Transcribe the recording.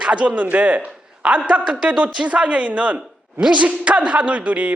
다 줬는데 안타깝게도 지상에 있는 무식한 하늘들이.